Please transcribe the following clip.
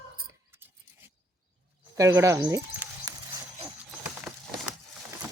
ఇక్కడ కూడా ఉంది.